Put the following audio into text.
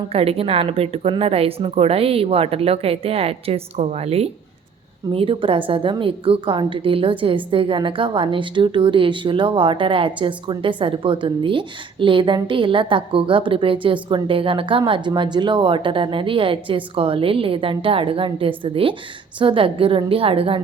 కడిగి నానబెట్టుకున్న రైస్ను కూడా ఈ వాటర్లోకి అయితే యాడ్ చేసుకోవాలి. మీరు ప్రసాదం ఎక్కువ క్వాంటిటీలో చేస్తే గనక 1:2 రేషియోలో వాటర్ యాడ్ చేసుకుంటే సరిపోతుంది. లేదంటే ఇలా తక్కువగా ప్రిపేర్ చేసుకుంటే గనక మధ్య మధ్యలో వాటర్ అనేది యాడ్ చేసుకోవాలి, లేదంటే అడుగు అంటేస్తుంది. సో దగ్గరుండి అడుగు.